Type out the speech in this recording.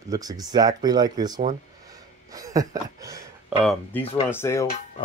Looks exactly like this one. These were on sale.